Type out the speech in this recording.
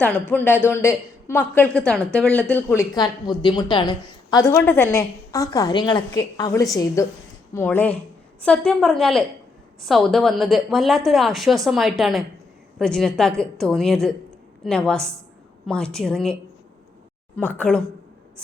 തണുപ്പുണ്ടായതുകൊണ്ട് മക്കൾക്ക് തണുത്ത വെള്ളത്തിൽ കുളിക്കാൻ ബുദ്ധിമുട്ടാണ്. അതുകൊണ്ട് തന്നെ ആ കാര്യങ്ങളൊക്കെ അവൾ ചെയ്തു. മോളെ, സത്യം പറഞ്ഞാൽ സൗദ വന്നത് വല്ലാത്തൊരു ആശ്വാസമായിട്ടാണ് റജിനത്താക്ക് തോന്നിയത്. നവാസ് മാറ്റിയിറങ്ങി. മക്കളും.